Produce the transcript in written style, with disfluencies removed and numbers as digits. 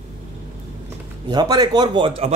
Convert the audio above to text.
यहाँ पर एक और वॉच।